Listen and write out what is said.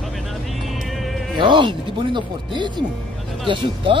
Dios, me estoy poniendo fuertísimo. Estoy asustado.